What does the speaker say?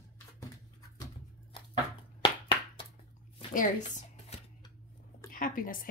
Aries. Happiness,